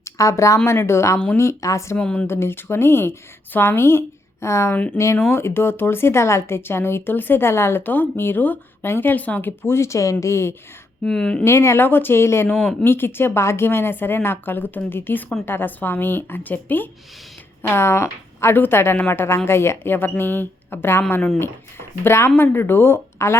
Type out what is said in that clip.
ఆ బ్రాహ్మణుడు ఆ ముని ఆశ్రమం ముందు నిల్చుకొని, స్వామి, నేను ఇదో తులసి దళాలు తెచ్చాను, ఈ తులసి దళాలతో మీరు వెంకటేశ్వర స్వామికి పూజ చేయండి, నేను ఎలాగో చేయలేను, మీకు ఇచ్చే భాగ్యమైనా సరే నాకు కలుగుతుంది, తీసుకుంటారా స్వామి అని చెప్పి అడుగుతాడనమాట రంగయ్య. ఎవరిని? బ్రాహ్మణుణ్ణి. బ్రాహ్మణుడు అలా.